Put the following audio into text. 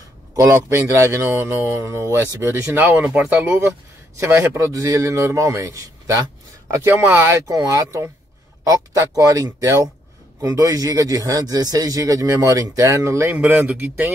Coloca o pendrive no USB original ou no porta-luva, você vai reproduzir ele normalmente, tá? Aqui é uma Icon Atom Octa-Core Intel com 2 GB de RAM, 16 GB de memória interna. Lembrando que tem